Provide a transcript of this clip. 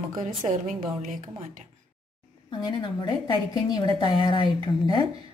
നമുക്കൊരു സെർവിങ് ബൗളിലേക്ക് മാറ്റാം. അങ്ങനെ നമ്മുടെ തരിക്കഞ്ഞി ഇവിടെ തയ്യാറായിട്ടുണ്ട്.